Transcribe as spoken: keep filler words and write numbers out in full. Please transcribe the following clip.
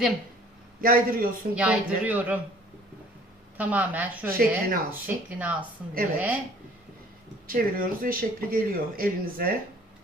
Yaydırıyorsun komple. Yaydırıyorum. Tamamen şöyle şeklini alsın. Şeklini alsın diye. Evet. Çeviriyoruz ve şekli geliyor elinize.